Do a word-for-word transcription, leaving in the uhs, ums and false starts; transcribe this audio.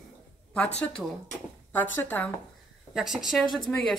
Patrzę tu, patrzę tam, jak się księżyc myje.